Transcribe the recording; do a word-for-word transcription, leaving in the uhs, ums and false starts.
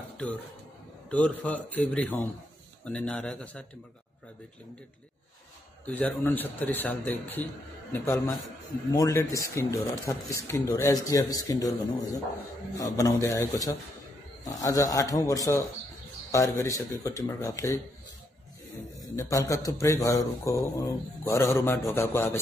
Door door for every home भन्ने नाराका साथ टिम्बरक्राफ्ट private लिमिटेडले दुई हजार उनासत्तरी सालदेखि नेपालमा moulded skin door अर्थात् skin door S D F skin door भनौँ अझ बनाउँदै आएको छ। आज आठौँ वर्ष पार गरिसकेको टिम्बरक्राफ्टले नेपालका थुप्रै घरहरूको घरहरूमा ढोकाको आवश्यकता।